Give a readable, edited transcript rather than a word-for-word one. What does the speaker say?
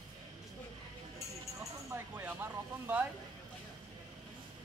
রতন ভাই কই আমার রতন ভাই?